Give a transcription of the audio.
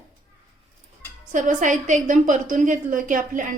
सर्व साहित्य एकदम परतून घेतलं की आपले.